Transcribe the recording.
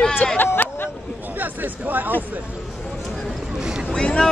She does this quite often. We know.